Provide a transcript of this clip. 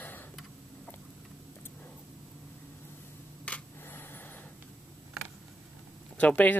So basically,